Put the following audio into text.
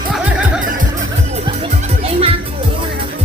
ยิงมา